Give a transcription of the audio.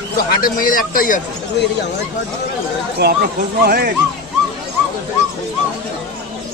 হাটে মেয়ের একটাই আছে। তো আপনার খোঁজ নেওয়া হয়ে গেছে?